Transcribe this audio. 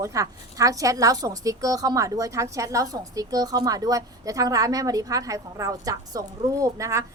ค่ะ ทักแชทแล้วส่งสติกเกอร์เข้ามาด้วย ทักแชทแล้วส่งสติกเกอร์เข้ามาด้วย เดี๋ยวทางร้านแม่มารีผ้าไทยของเราจะส่งรูปนะคะ